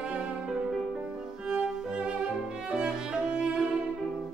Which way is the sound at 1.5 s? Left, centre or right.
Right.